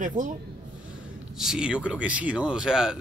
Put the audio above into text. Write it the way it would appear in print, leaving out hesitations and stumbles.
De fútbol? Sí, yo creo que sí, ¿no? O sea,